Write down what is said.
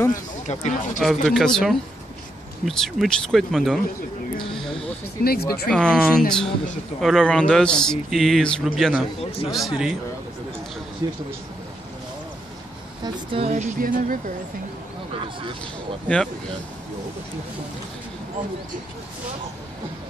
Of the castle, which is quite modern. Mix between ancient and modern. All around us is Ljubljana, the city. That's the Ljubljana River, I think. Yep.